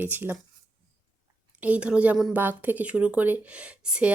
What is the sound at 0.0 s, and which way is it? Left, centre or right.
Speech, right.